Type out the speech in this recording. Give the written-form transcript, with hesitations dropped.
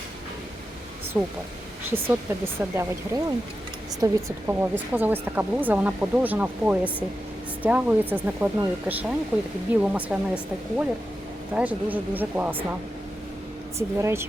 Супер. 659 гривень, 100% віскоза. Ось така блуза, вона подовжена в поясі, стягується з накладною кишенькою, такий біло-маслянистий колір. Теж дуже-дуже класна. Ці дві речі.